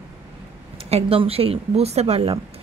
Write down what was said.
একদম সেই বুঝতে পারলাম।